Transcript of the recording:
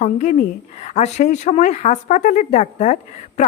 সঙ্গে নিয়ে, আর সেই সময় হাসপাতালের ডাক্তার।